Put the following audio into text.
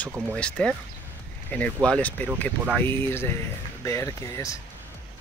Como este, en el cual espero que podáis ver que es.